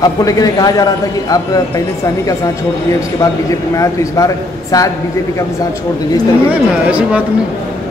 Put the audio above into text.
आपको लेकर ये कहा जा रहा था कि आप पहले सहनी का साथ छोड़ दिए, उसके बाद बीजेपी में आए, तो इस बार शायद बीजेपी का भी साथ छोड़ देंगे, इस तरीके नहीं, ऐसी बात नहीं।